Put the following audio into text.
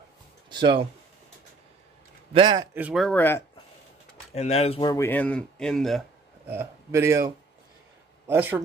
So that is where we're at, and that is where we end in the video. Let's